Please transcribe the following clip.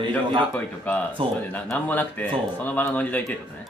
色恋とか、そういうのなんもなくて、その場のノリでいけるってことね。